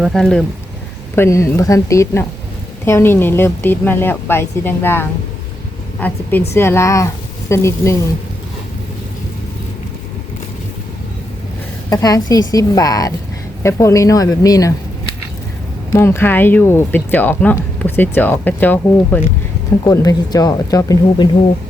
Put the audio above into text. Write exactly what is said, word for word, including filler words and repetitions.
บ่ทันเริ่ม เพิ่นบ่ทันติดเนาะแถวนี้นี่เริ่มติดมาแล้วใบสีด่างๆ อาจจะเป็นเสื้อราชนิดหนึ่ง กระถางสี่สิบบาท แต่พวกน้อยๆแบบนี้นะ มอมขายอยู่เป็นจอกเนาะพวกใส่จอกก็จอหูเพิ่นทั้งก้นเพิ่นสิจอจอเป็นหูเป็นหู